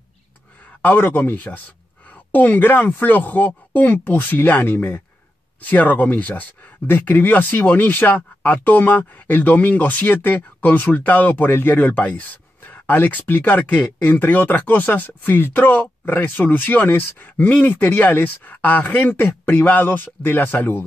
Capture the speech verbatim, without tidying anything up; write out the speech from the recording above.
Abro comillas. Un gran flojo, un pusilánime. Cierro comillas. Describió así Bonilla a Toma el domingo siete, consultado por el diario El País, al explicar que, entre otras cosas, filtró resoluciones ministeriales a agentes privados de la salud.